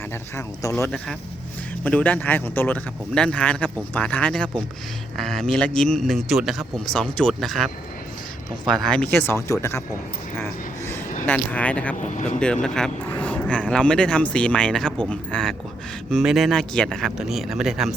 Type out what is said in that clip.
ด้านข้างของตัวรถนะครับ มาดูด้านท้ายของตัวรถนะครับผมด้านท้ายนะครับผมฝาท้ายนะครับผม มีลักยิ้ม 1 จุดนะครับผม 2 จุดนะครับ ตรงฝาท้ายมีแค่ 2 จุดนะครับผม ด้านท้ายนะครับผมเดิมๆนะครับ เราไม่ได้ทำสีใหม่นะครับผม ไม่ได้น่าเกลียดนะครับตัวนี้เราไม่ได้ทำ